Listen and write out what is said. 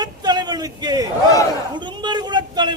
தலைவனுக்கு, குடும்பர் குலத்தலைவன்.